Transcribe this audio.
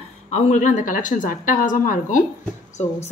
அவங்களுக்குலாம் அந்த கலெக்ஷன்ஸ் அட்டகாசமாக இருக்கும். ஸோ.